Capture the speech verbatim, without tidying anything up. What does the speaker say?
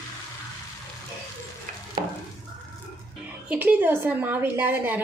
இட்லி தோசை மாவு இல்லாத நேரம்.